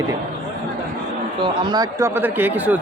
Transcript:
তো আমরা একটু আপনাদেরকে কিছু।